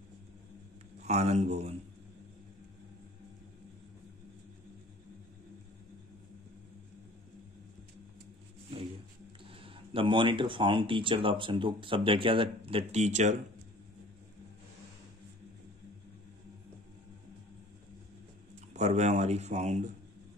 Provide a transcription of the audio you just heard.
Anand Bhavan. The monitor found teacher the absent, तो subject क्या था? The teacher, verb है हमारी फाउंड।